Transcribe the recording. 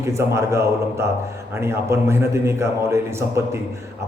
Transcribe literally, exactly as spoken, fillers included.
चुकीचा मार्ग अवलंबतात आणि आपण मेहनतीने कमावलेली संपत्ती.